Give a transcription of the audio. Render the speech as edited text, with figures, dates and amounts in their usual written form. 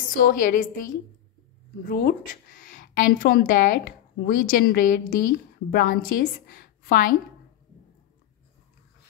So here is the root, and from that we generate the branches. Fine.